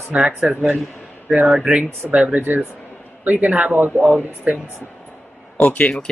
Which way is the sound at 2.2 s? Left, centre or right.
Right.